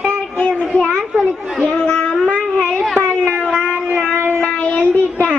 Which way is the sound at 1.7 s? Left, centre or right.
Left.